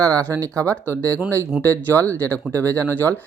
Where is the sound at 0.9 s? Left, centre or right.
Right.